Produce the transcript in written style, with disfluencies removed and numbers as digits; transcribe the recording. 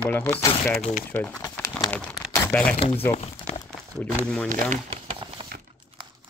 A hosszúsága, úgyhogy majd belehúzok, hogy úgy mondjam.